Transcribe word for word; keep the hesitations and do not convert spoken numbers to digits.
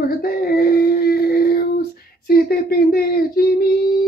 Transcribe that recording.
Deus, se depender de mim.